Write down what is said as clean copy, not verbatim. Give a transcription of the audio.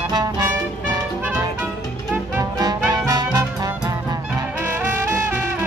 (no speech)